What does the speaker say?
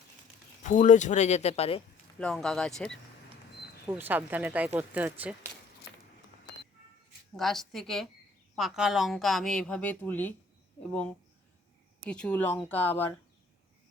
ফুলও ঝরে যেতে পারে লঙ্কা গাছের, খুব সাবধানে তাই করতে হচ্ছে। গাছ থেকে পাকা লঙ্কা আমি এভাবে তুলি এবং কিছু লঙ্কা আবার।